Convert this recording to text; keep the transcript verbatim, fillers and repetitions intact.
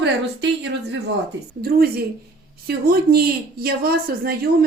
Рости і розвиватись. Друзі, сьогодні я вас ознайомила.